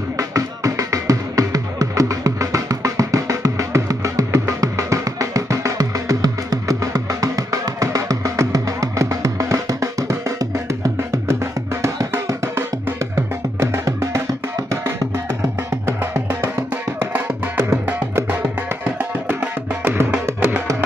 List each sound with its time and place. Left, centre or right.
0.2 s music: right
16.0 s music: right
18.9 s music: right